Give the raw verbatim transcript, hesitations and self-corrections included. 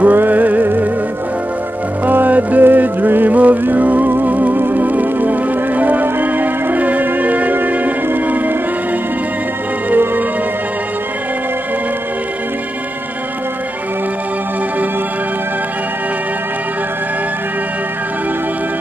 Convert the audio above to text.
Break, I daydream of you.